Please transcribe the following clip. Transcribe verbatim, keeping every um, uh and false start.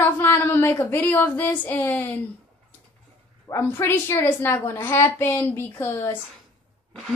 Offline, I'm gonna make a video of this, and I'm pretty sure that's not gonna happen because.